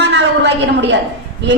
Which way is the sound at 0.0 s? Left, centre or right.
Right.